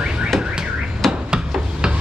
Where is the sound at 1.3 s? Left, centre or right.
Centre.